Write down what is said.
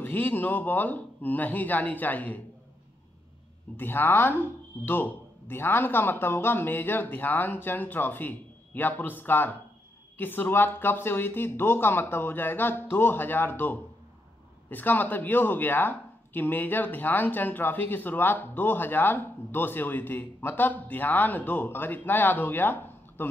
भी no ball नहीं जानी चाहिए। ध्यान दो, ध्यान का मतलब होगा मेजर ध्यानचंद ट्रॉफी या पुरस्कार की शुरुआत कब से हुई थी? 2 का मतलब हो जाएगा 2002। इसका मतलब ये हो गया कि मेजर ध्यानचंद ट्रॉफी की शुरुआत 2002 से हुई थी। मतलब ध्यान दो, अगर इतना याद हो गया तो।